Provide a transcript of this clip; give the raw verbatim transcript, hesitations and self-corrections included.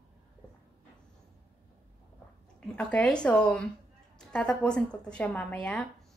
Okay, so tatapusin ko to siya mamaya.